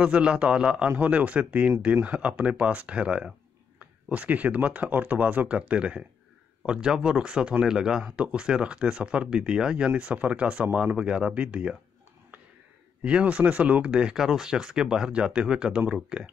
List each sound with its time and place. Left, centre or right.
0.0 s speech: centre
13.0 s speech: right